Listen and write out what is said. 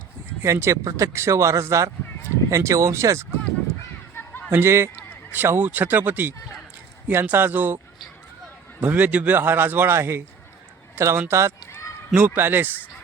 यांचे प्रत्यक्ष वारसदार, यांचे वंशज म्हणजे शाहू छत्रपती यांचा जो भव्य दिव्य हा राजवाडा आहे, त्याला म्हणतात न्यू पॅलेस.